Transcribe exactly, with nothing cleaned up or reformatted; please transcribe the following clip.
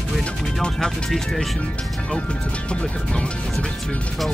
We, we don't have the tea station open to the public at the moment because it's a bit too cold.